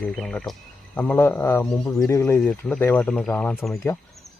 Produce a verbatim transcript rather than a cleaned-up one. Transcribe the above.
ചെയ്യിക്കണം കേട്ടോ. നമ്മൾ മുമ്പ് വീഡിയോകൾ ചെയ്തിട്ടുണ്ട്, ദയവായിട്ടൊന്ന് കാണാൻ ശ്രമിക്കുക.